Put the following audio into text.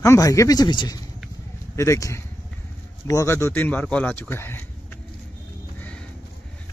हम भाई के पीछे पीछे। ये देखिए बुआ का 2-3 बार कॉल आ चुका है।